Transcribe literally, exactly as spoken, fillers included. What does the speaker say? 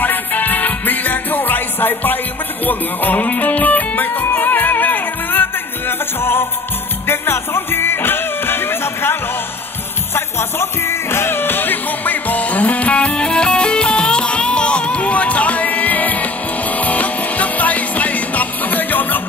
มีแรงเท่าไรใส่ไปมันจะกลัวเหงื่อออก ไม่ต้องออกแรงแรงยังเหลือแต่เหงื่อกระชอกเด้งหน้าสองที ที่ไม่ทำขาหลอก ซ้ายขวาสองที พี่คงไม่บอก จากมอบหัวใจ ทั้งพุงทั้งไตใส่ตับเธอยอมรับ